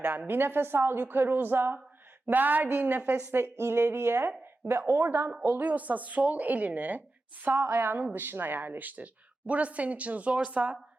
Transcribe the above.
Bir nefes al, yukarı uza. Verdiğin nefesle ileriye ve oradan oluyorsa sol elini sağ ayağının dışına yerleştir. Burası senin için zorsa